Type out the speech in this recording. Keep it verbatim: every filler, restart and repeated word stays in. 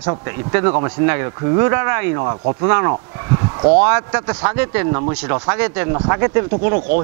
しょって言ってんのかもしんないけど、くぐらないのがコツなの。こうやってやって下げてんの、むしろ下げてんの、下げてるところをこう。